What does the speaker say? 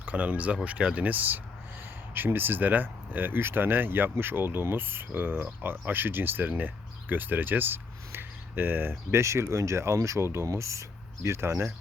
Kanalımıza hoş geldiniz. Şimdi sizlere 3 tane yapmış olduğumuz aşı cinslerini göstereceğiz. 5 yıl önce almış olduğumuz bir tane.